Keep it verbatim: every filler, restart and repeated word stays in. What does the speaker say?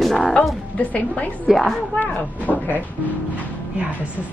That. Oh, the same place? Yeah. Oh, wow. Okay. Yeah, this is